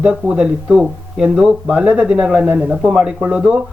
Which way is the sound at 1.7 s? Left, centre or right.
Right.